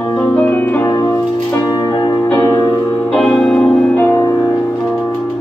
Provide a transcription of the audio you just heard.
(no speech)